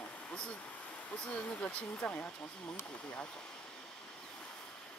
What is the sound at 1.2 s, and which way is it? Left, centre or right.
Speech, left.